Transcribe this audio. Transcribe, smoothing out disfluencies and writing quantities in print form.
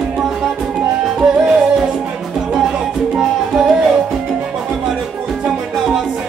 Mama tubale, tubale. Mwebale kujja mwenna abazze.